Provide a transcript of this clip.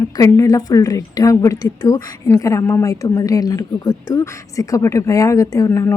ಕಣ್ಣೆಲ್ಲ full red ಆಗಿಬಿಡ್ತಿತ್ತು. ಏನಕ್ಕಾರೆ ಅಮ್ಮ ಮೈ ತುಂಬಿದ್ರೆ ಎಲ್ಲರಿಗೂ ಗೊತ್ತು, ಸಿಕ್ಕಾಪಟ್ಟೆ ಭಯ ಆಗುತ್ತೆ ಅವ್ರನ್ನ.